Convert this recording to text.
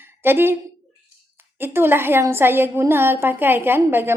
Jadi itulah yang saya guna pakai kan.